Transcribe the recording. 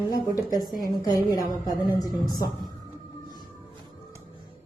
நல்லா போட்டு பிசையணும், கைவிடாமல் 15 நிமிஷம்.